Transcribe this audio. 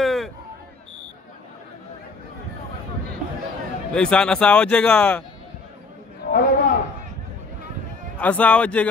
Ndeysaan a saawa jega. A saawa jega.